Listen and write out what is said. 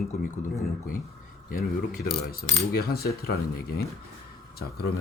눈금 있고 눈금 없고. 얘는 이렇게 들어가 있어. 요게 한 세트라는 얘기. 자, 그러면.